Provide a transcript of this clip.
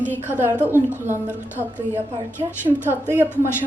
Kadar da un kullanılır bu tatlıyı yaparken. Şimdi tatlı yapım aşaması.